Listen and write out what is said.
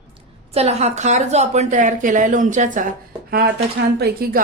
चला, हा खार जो आपण तयार केलाय लोणच्याचा, हा आता छानपैकी.